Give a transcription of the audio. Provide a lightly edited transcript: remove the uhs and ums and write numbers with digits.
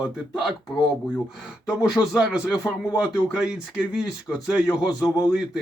Так, пробую. Тому що зараз реформувати українське військо — це його завалити.